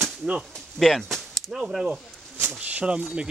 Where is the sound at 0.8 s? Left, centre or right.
Centre.